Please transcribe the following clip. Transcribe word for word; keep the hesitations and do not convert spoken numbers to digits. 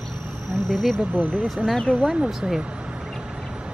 Unbelievable. There is another one also here.